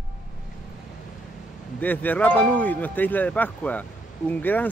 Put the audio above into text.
Desde Rapa Nui, nuestra isla de Pascua, un gran